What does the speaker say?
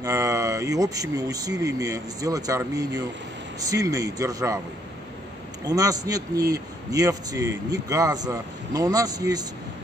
и общими усилиями сделать Армению сильной державой. У нас нет ни нефти, ни газа, но у нас есть